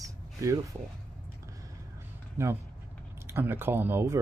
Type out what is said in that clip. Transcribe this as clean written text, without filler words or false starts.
Beautiful. Now, I'm going to call him over.